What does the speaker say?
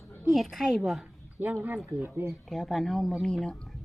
มีเห็ดไข่บ่ ยังท่านเกิดเลย แถวบ้านเฮาบ่มีเนาะ